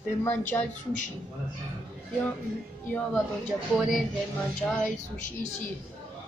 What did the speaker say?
Per mangiare il sushi. Io vado in Giappone per mangiare il sushi, sì.